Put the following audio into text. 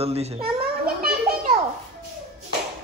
जल्दी से। मम्मा मुझे पैसे दो।